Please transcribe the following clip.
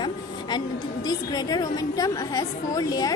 And this greater omentum has four layers.